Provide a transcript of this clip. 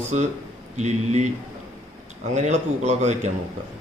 Lily അങ്ങനെയുള്ള പൂക്കളൊക്കെ വയ്ക്കാൻ നോക്കുക.